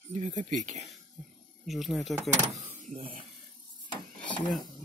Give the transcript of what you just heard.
2 копейки. Жирная такая. Да. Все.